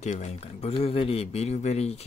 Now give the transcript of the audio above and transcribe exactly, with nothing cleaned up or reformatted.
て言えばいいのかな。ブルーベリー、ビルベリー。